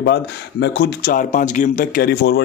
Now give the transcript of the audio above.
बाद मैं खुद 4-5 गेम तक कैरी फॉरवर्ड।